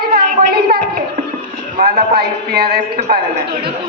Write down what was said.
मांगोलीच बाकी. मला पाईप पियारेच पाहिलं.